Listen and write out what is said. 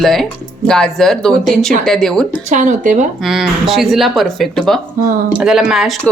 गाजर 2-3 शिट्ट्या देऊन. छान होते बा. शिजला परफेक्ट बघ. त्याला मॅश.